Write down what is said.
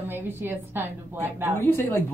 Maybe she has time to black out. When you say like.